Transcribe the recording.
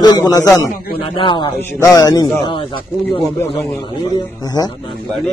Kuna zana. Kuna dawa. Dawa ya nini? Dawa za kunywa malaria.